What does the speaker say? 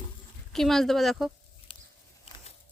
কি মাছ দেবো দেখো।